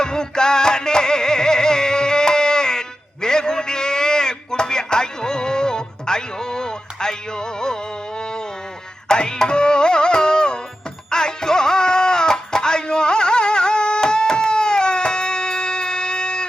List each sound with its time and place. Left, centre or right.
0.0 s music: centre
8.2 s a sound: centre
9.0 s carnatic music: centre
11.1 s music: centre